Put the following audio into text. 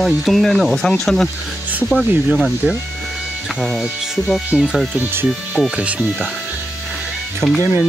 이 동네는 어상천은 수박이 유명한데요. 자, 수박 농사를 좀 짓고 계십니다. 경계면.